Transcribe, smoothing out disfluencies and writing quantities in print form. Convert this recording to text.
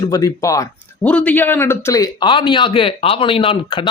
ஆசீர்வதிப்பார். உறுதியான இடத்திலே ஆணியாக அவனை நான்.